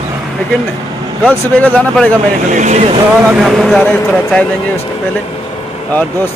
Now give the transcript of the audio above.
लेकिन कल सुबह का जाना पड़ेगा मेरे के लिए, ठीक है। तो और अभी हम लोग जा रहे हैं, थोड़ा चाय लेंगे उसके पहले। और दोस्त।